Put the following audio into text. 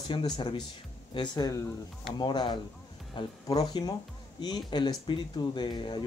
De servicio, es el amor al prójimo y el espíritu de ayuda.